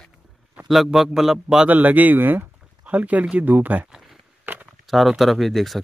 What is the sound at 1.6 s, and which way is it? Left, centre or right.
Speech, right.